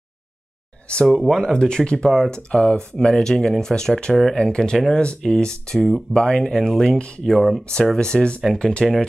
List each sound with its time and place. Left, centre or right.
1.0 s speech: centre
1.3 s speech: centre
7.2 s speech: centre
7.6 s speech: centre